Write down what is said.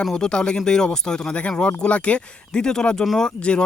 হতো তাহলে কিন্তু এর অবস্থা হতো না। দেখেন রডগুলাকে দ্বিতীয় তলার জন্য যে